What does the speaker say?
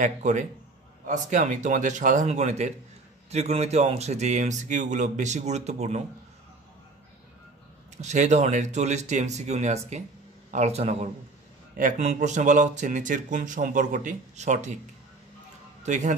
এক করে। আজকে আমি তোমাদের সাধারণ গণিতের ত্রিকোণমিতি অংশে যে এমসিকিউগুলো বেশি গুরুত্বপূর্ণ সেই ধরনের 40টি এমসিকিউ নিয়ে আজকে আলোচনা করব। 1 নং প্রশ্নে বলা হচ্ছে নিচের কোন সম্পর্কটি সঠিক। তো এখানে